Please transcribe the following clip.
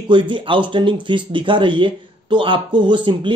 कोई भी outstanding fees दिखा रही है तो आपको वो सिंपली